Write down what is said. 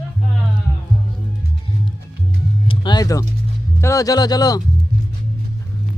এই তো, চলো চলো চলো।